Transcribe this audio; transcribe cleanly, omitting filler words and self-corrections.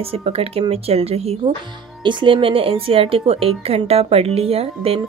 ऐसे पकड़ के मैं चल रही हूँ, इसलिए मैंने NCERT को 1 घंटा पढ़ लिया। Then.